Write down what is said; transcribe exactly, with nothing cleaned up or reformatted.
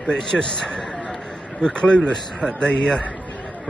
But it's just, we're clueless at the uh,